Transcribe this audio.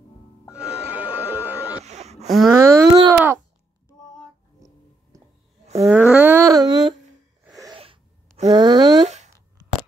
Block.